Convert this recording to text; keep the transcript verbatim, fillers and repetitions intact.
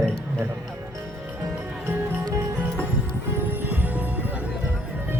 นะครับ